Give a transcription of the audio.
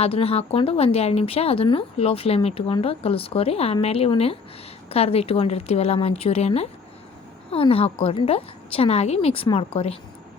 ಅದನ್ನು ಹಾಕ್ಕೊಂಡು 1-2 ನಿಮಿಷ ಅದನ್ನು ಲೋ ಫ್ಲೇಮ್ ಇಟ್ಕೊಂಡು ಕಲಿಸ್ಕೋರಿ. ಆಮೇಲೆ ಇವನ್ನ ಕರ್ದು ಇಟ್ಕೊಂಡಿರ್ತೀವಲ್ಲ ಮಂಚೂರಿಯನ್ನ, ಅವನ್ನ ಹಾಕ್ಕೊಂಡು ಚೆನ್ನಾಗಿ ಮಿಕ್ಸ್ ಮಾಡ್ಕೋರಿ.